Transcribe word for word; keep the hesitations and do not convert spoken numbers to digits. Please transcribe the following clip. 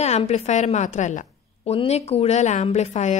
Amplifier മാത്രമല്ല, ഒന്നിൽ കൂടുതൽ ആംപ്ലിഫയർ.